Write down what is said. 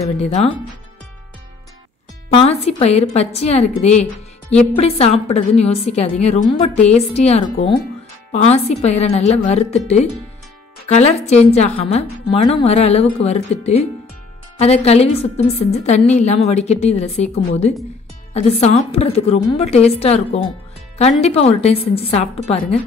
வேண்டியதான். பாசி பயிர் பச்சையாக இருக்குதே எப்படி சாப்பிட்றதுன்னு யோசிக்காதீங்க, ரொம்ப டேஸ்டியாக இருக்கும். பாசி பயிரை நல்லா வறுத்துட்டு கலர் சேஞ்ச் ஆகாமல் மணம் வர அளவுக்கு வறுத்துட்டு அதை கழுவி சுத்தம் செஞ்சு தண்ணி இல்லாமல் வடிகட்டி இதில் சேர்க்கும் போது அது சாப்பிட்றதுக்கு ரொம்ப டேஸ்ட்டாக இருக்கும். கண்டிப்பாக ஒரு டைம் செஞ்சு சாப்பிட்டு பாருங்கள்.